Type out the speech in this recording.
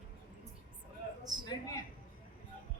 Thank you so much.